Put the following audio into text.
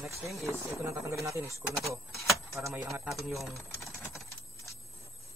Next thing is, ito nang tatanggalin natin, screw na to, para may angat natin yung